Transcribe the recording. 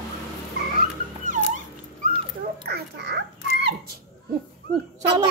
Salah.